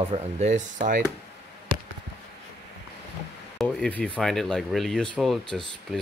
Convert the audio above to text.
Cover on this side. So if you find it like really useful, just please